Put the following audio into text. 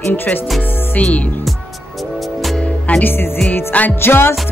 Interest in seeing. And this is it. And just